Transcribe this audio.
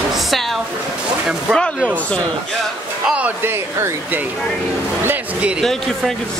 Sal and Braulio Son. All day, every day. Let's get it. Thank you, Frankie.